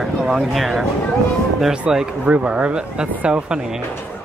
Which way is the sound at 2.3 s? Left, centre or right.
Right.